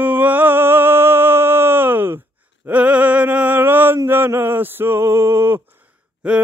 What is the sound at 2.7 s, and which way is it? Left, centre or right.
Mantra, centre.